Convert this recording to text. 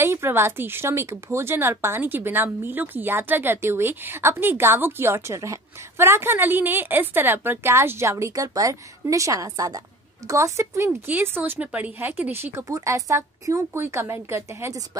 कई प्रवासी श्रमिक भोजन और पानी के बिना मीलों की यात्रा करते हुए अपने गांवों की ओर चल रहे हैं। फराह खान अली ने इस तरह प्रकाश जावड़ेकर पर निशाना साधा। गॉसिप क्वीन ये सोच में पड़ी है कि ऋषि कपूर ऐसा क्यों कोई कमेंट करते हैं जिस पर।